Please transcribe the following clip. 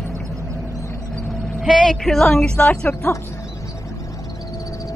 Hey, kırlangıçlar çok tatlı.